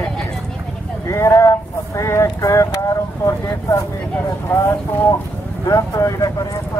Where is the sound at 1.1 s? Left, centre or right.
Left.